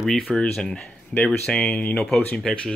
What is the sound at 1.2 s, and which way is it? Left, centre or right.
Speech, centre.